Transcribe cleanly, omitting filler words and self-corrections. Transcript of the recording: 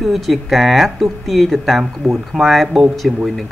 គឺជាការទស្សន៍ទាយទៅតាមក្បួនខ្មែរបូកជាមួយនឹង